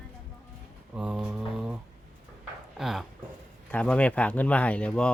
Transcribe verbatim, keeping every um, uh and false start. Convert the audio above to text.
อ๋อ อ้าว ถามว่าแม่ฝากเงินมาให้แล้วบ่?